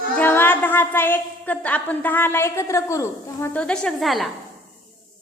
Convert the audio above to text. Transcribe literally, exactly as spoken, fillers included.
जेव्हा दहाचा एक आपण दहाला एकत्र करू तेव्हा तो दशक झाला.